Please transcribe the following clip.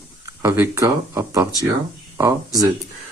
Avec K appartient à Z.